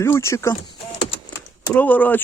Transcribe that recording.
Ключика. Проворачуємо.